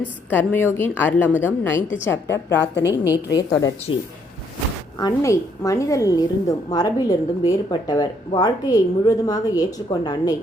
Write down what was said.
கர்மயோகியின் அருளமுதம் 9th chapter பிரார்த்தனை நேற்றைய தொடர்ச்சி. அன்னை மனிதனிலிருந்தும் மரபிலிருந்தும் வேறுபட்டவர். வாழ்க்கையை முழுவதுமாக ஏற்றுக்கொண்ட அன்னை.